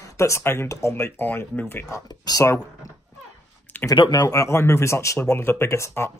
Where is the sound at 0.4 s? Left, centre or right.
Left.